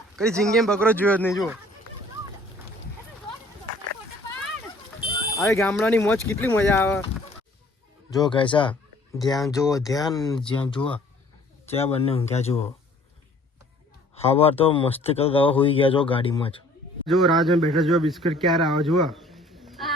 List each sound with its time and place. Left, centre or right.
0.2 s speech: centre
5.4 s speech: centre
8.1 s speech: centre
11.7 s speech: centre
14.2 s speech: centre
17.1 s speech: centre